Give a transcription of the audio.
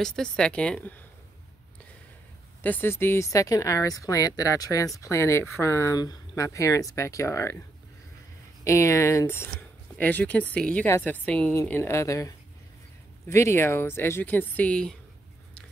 Here's the second. This is the second iris plant that I transplanted from my parents' backyard. And as you can see, you guys have seen in other videos, as you can see,